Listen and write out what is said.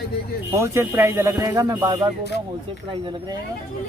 Wholesale price अलग रहेगा, मैं बार बार बोल रहा हूँ, होलसेल प्राइस अलग रहेगा।